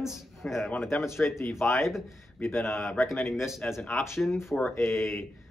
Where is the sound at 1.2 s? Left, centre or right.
Left.